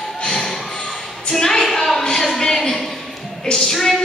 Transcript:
Tonight has been extremely.